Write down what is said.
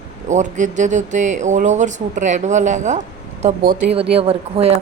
آرگنزا دے اتے آل اوور سوٹ رہن والا ہیگا، تاں بہت ہی ودھیا ورک ہویا۔